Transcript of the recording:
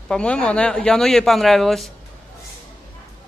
По-моему, оно ей понравилось.